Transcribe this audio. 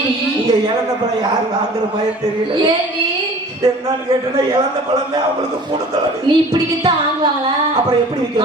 இங்க இழந்த பழம் யாரும் வாங்குற மாதிரி தெரியல. ஏண்டி? என்னன்னு கேட்டேன்னா இழந்த பழமே அவங்களுக்கு கொடுக்கல. நீ இப்படி வித்தா வாங்குவாங்களா? அப்புறம் எப்படி விற்க?